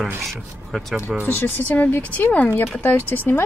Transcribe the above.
Раньше. Хотя бы... Слушай, с этим объективом я пытаюсь тебя снимать.